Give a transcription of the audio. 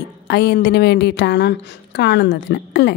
I എന്തിനു വേണ്ടിയിട്ടാണ്? കാണുന്നതിന്, അല്ലേ?